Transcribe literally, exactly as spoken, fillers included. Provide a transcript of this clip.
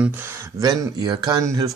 Wenn ihr keinen Hilf